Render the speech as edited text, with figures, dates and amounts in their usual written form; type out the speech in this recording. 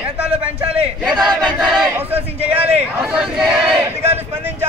జీతాలు పెంచాలి, అవుట్సోర్సింగ్ చేయాలి, అధికారులు స్పందించాలి.